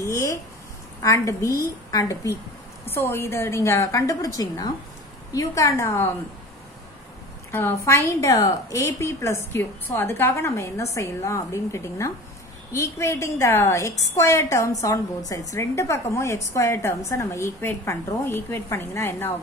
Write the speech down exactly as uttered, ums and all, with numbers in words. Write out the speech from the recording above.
A and B and P. So இதை நீங்கள் கண்டுபிடிச்சிங்கன்னா you can find A P plus Q. So அதுக்காக நம்ம என்ன செய்யலாம் அப்படின்னு கேட்டிங்கன்னா, equating the x square terms on both sides. ரெண்டு பக்கமும் எக்ஸ் ஸ்கொயர் டேர்ம்ஸை நம்ம ஈக்குவேட் பண்ணுறோம். ஈக்குவேட் பண்ணிங்கன்னா என்ன ஆகும்?